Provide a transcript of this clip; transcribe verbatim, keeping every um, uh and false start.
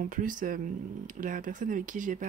En plus, euh, la personne avec qui j'ai parlé